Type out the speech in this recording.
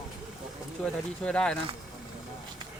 ผมช่วยเท่าที่ช่วยได้นะ